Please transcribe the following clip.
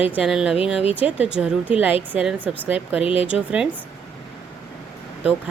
Channel નવી નવી છે તો જરૂરથી લાઇક, શેર અને સબસ્ક્રાઈબ કરી લેજો ફ્રેન્ડ્સ. તો.